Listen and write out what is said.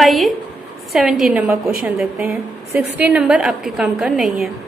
आइए 17 number question देखते हैं। 16 नंबर आपके काम का नहीं है।